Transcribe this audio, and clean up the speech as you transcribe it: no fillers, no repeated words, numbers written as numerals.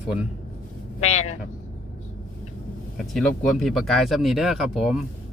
ฝน แม่น ครับ ก็ที่รบกวนพี่ประกายซ้ำนี้เด้อครับผม